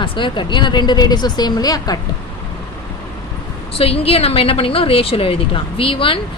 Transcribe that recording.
Square cut. ஏன்னா ரெண்டு ரேடியஸும் same இல்லையா? கட். ஸோ இங்கேயும் நம்ம என்ன பண்ணிக்கணும்? ரேஷியோவில் எழுதிக்கலாம். V1.